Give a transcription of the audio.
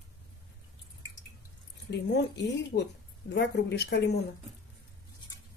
Лимон и вот 2 кругляшка лимона.